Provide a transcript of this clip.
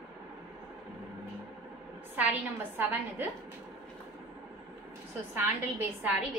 Saree number 7 இது. So sandal base saree.